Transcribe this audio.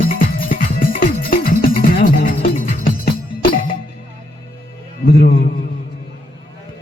જય હો. મિત્રો.